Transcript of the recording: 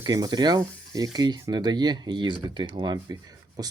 Такий матеріал, який не дає їздити лампі.